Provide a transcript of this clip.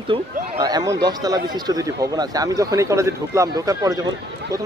কিন্তু এমন 10তলা বিশিষ্ট দুটি ভবন আছে। আমি যখন এই কলেজে ঢুকলাম, ঢোকার পরে যখন প্রথম